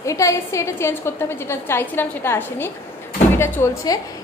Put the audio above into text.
এটা এসছে, এটা চেঞ্জ করতে হবে, যেটা চাইছিলাম সেটা আসেনি। টিভিটা চলছে।